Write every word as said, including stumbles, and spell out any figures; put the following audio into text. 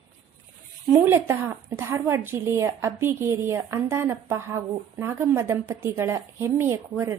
ಮೂಲತಃ ಧಾರವಾಡ ಜಿಲ್ಲೆಯ ಅಬ್ಬಿಗೇರಿಯ ಅಂದಾನಪ್ಪ ಹಾಗೂ ನಾಗಮ್ಮ ದಂಪತಿಗಳ ಹೆಮ್ಮೆಯ ಕುವರರು.